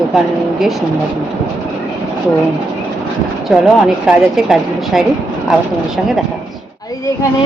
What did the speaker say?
দোকান গিয়ে সন্ধ্যা শুনতে। তো চলো, অনেক কাজ আছে, কাজগুলো সারি, আবার তোমাদের সঙ্গে দেখা হচ্ছে। আর এই যে এখানে।